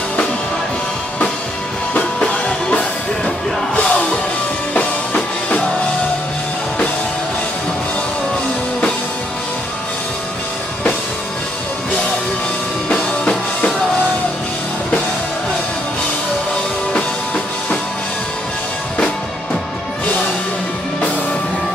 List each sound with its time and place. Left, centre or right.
2.0 s music: left
12.9 s music: centre